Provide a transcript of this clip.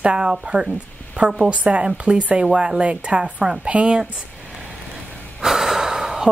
Style purple satin plisse wide leg tie front pants.